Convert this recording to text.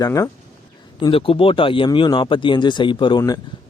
தாங்க. இந்த Kubota MU 4501.